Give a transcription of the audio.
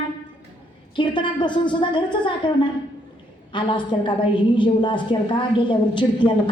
कीर्तनात बसून सुद्धा घरचंच आठवणार. आला असतील का बाई, ही जेवला असतील का, गेल्यावर चिडतील.